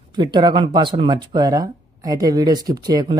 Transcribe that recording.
Twitter account password మర్చిపోయారా? అయితే video skip చేయకుండా.